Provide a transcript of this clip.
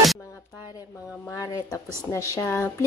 Mga pare, mga mare, tapos na siya.